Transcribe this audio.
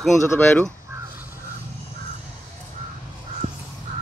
सक्नुहुन्छ तपाईँहरू।